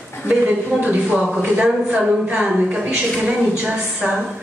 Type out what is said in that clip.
Vede il punto di fuoco che danza lontano e capisce che Leni già sa.